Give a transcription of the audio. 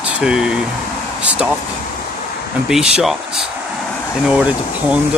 To stop and be shocked in order to ponder.